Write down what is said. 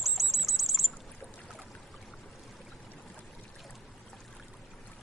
(no speech)